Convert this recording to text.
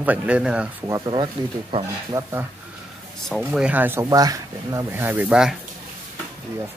Vảnh lên nên là phù hợp cho các bác đi từ khoảng mét 62 63 đến 72 73. Thì.